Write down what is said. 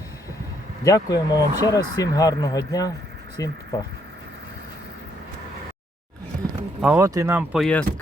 Дякуємо вам ще раз, всім гарного дня, всім па. А от і нам поїздка.